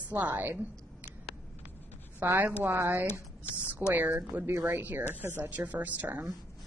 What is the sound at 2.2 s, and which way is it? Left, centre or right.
A woman's voice, right.